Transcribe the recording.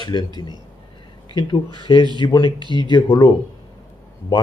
ছিলেন তিনি। কিন্তু শেষ জীবনে কী যে হলো।